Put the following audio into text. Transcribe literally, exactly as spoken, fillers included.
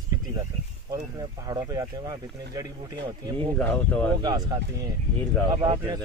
स्पीति तक, और उसमें पहाड़ों पे जाते हैं, वहाँ पे इतनी जड़ी बूटियाँ होती हैं, वो, वो घास खाती हैं। अब आपने।